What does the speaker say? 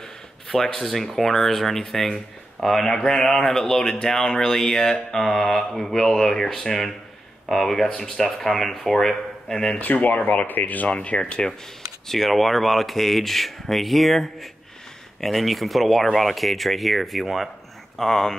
Flexes in corners or anything. Now, granted, I don't have it loaded down really yet. We will, though, here soon. We got some stuff coming for it. And then two water bottle cages on here, too. So you got a water bottle cage right here. And then you can put a water bottle cage right here if you want.